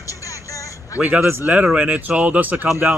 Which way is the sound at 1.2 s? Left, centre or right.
Right.